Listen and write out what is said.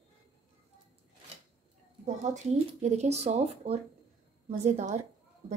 बहुत ही ये देखें सॉफ्ट और मज़ेदार।